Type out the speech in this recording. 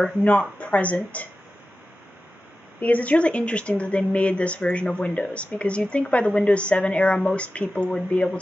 Not present. Because it's really interesting that they made this version of Windows, because you'd think by the Windows 7 era most people would be able